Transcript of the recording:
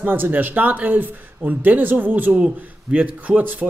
Erstmals in der Startelf und Dennis Owusu wird kurz vor